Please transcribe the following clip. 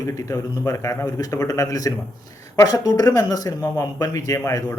കിട്ടിയിട്ട് അവരൊന്നും പറയും, കാരണം അവർക്ക് ഇഷ്ടപ്പെട്ടിട്ടുണ്ടായിരുന്നില്ല സിനിമ. പക്ഷെ തുടരും എന്ന സിനിമ വമ്പൻ വിജയമായതോടെ.